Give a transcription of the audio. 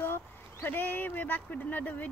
Today we're back with another video.